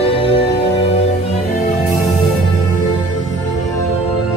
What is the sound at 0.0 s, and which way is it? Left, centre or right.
Music, centre.